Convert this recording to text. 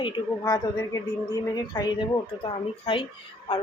এইটুকু ভাত ওদেরকে ডিম দিয়ে মেখে খাইয়ে দেবো, ওটা তো আমি খাই। আর।